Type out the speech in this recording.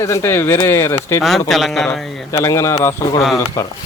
లేదంటే వేరే స్టేట్ కూడా తెలంగాణ. తెలంగాణ రాష్ట్రాలు కూడా పంపిస్తారు.